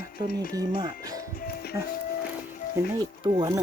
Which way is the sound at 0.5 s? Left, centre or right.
Centre.